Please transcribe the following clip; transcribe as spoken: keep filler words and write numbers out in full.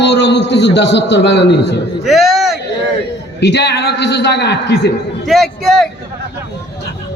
পৌর মুক্তিযোদ্ধা চত্বর বানানো হয়েছে। এটা আরো কিছু জায়গা আটকিছে। ঠিক ঠিক।